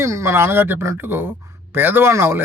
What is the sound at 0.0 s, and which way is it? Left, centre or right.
Speech, right.